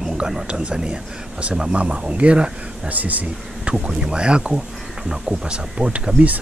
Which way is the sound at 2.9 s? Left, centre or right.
Right.